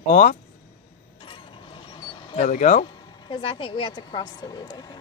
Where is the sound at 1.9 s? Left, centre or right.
Left.